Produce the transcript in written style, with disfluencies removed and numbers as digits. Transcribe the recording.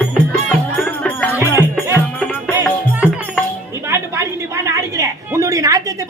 நீ பாட்டு பாடி, நீ பாட்டு ஆடிக்கிற உன்னுடைய நாட்டியத்தை.